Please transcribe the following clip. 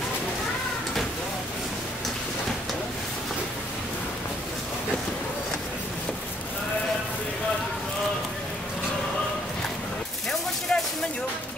매운 거 싫어하시면 요.